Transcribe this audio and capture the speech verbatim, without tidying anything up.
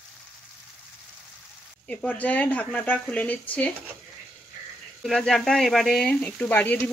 এ পর্যায়ে ঢাকনাটা খুলে নিচ্ছি। চুলার জালটা এবারে একটু বাড়িয়ে দিব।